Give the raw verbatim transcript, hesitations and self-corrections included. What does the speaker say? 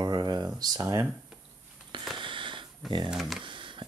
Uh, cyan. Um,